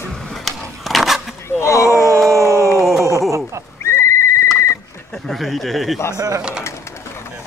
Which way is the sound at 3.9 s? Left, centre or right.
Left.